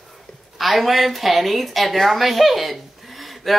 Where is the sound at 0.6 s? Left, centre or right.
Centre.